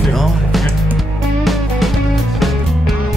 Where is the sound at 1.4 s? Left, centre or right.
Centre.